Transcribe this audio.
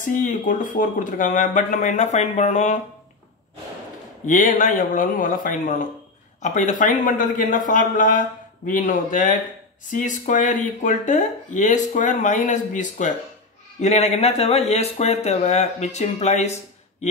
C equal to 4 கொடுத்துருக்காங்க. But நம்ம என்ன ஃபைண்ட் பண்ணணும்? ஏனா எவ்வளோன்னு முதல்ல ஃபைண்ட் பண்ணணும். அப்போ இதை ஃபைண்ட் பண்ணுறதுக்கு என்ன formula? We know that c square equal to a square minus b square. இதில் எனக்கு என்ன தேவை? ஏ ஸ்கொயர் தேவை, which implies.